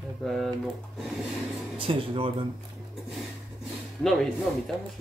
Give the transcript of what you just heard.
Eh bah non. Tiens, je l'aurais même. Non mais t'as.